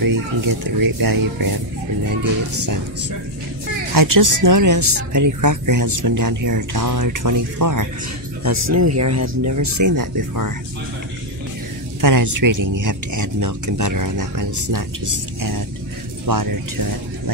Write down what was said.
You can get the Great Value brand for 98 cents. I just noticed Betty Crocker has one down here, $1.24. That's new here. I had never seen that before. But I was reading, you have to add milk and butter on that one. It's not just add water to it.